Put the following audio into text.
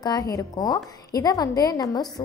இருக்கும். இதை வந்து நம்ம